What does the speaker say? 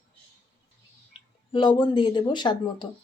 লবণ দিয়ে দেব স্বাদ মতো।